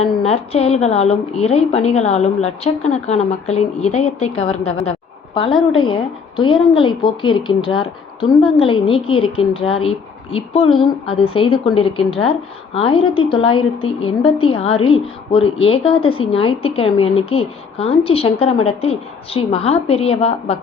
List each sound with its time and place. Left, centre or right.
0.0 s a woman's voice: left
5.9 s a woman's voice: centre
10.7 s a woman's voice: centre
11.1 s a woman's voice: left